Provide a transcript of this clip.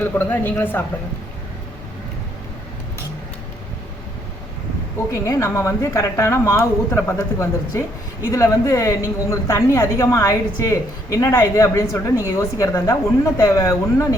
கொடுங்க, நீங்களும் சாப்பிடுங்க. ஓகேங்க, நம்ம வந்து கரெக்டான மாவு ஊற்றுற பதத்துக்கு வந்துருச்சு. இதில் வந்து நீங்கள் உங்களுக்கு தண்ணி அதிகமாக ஆயிடுச்சு, என்னடா இது அப்படின்னு சொல்லிட்டு நீங்கள் யோசிக்கிறதா இருந்தால் ஒன்றும் தேவை, ஒன்றும்.